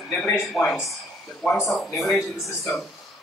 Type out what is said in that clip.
Leverage points, the points of leverage in the system.